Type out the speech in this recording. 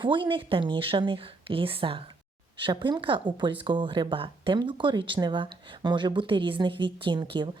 Хвойних та мішаних лісах. Шапинка у польського гриба темно-коричнева, може бути різних відтінків.